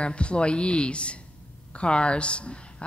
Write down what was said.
Employees' cars.